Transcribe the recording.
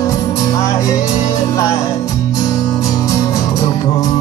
My headlights. Welcome.